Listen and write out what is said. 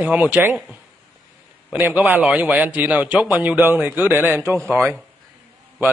Hoa màu trắng. Bên em có ba loại như vậy, anh chị nào chốt bao nhiêu đơn thì cứ để lại em chốt điện thoại. Và.